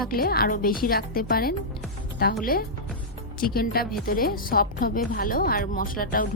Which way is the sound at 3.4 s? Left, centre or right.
Left.